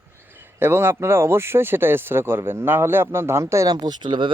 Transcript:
এবং আপনারা অবশ্যই সেটা স্প্রে করবেন, না হলে আপনার ধানটা এরম পুষ্টুলে।